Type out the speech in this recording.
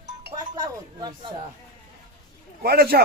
কয়টা সাপ?